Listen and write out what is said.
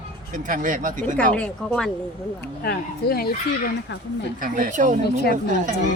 เป็นครั้งแรกเนาะที่ เป็น เพิ่นเว้า ครั้งแรกของมันนี่มันว่า ค่ะ ซื้อให้ FC เบิ่งนะคะคุณแม่ เป็นครั้งแรกของหนู แคปหน้าจอ